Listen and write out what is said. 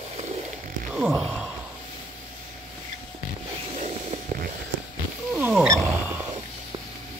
Oh. Oh.